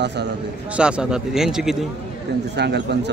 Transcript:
6-6 जाते. 6-6 जाते. यांची किती? त्यांचे सांगायला 55.